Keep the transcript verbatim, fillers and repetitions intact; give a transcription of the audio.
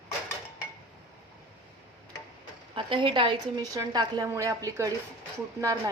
आता हे डाळीचे मिश्रण टाकल्यामुळे आपली कढी फुटणार नाही.